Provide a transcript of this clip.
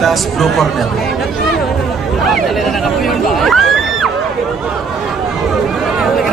Blue corner.